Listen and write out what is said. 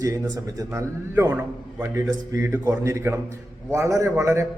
ചെയ്യുന്ന സമയത്ത് നല്ലോണം വണ്ടിയുടെ സ്പീഡ് കുറഞ്ഞിരിക്കണം. വളരെ വളരെ.